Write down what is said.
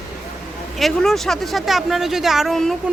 এগুলোর সাথে সাথে আপনারা যদি আরও অন্য কোনো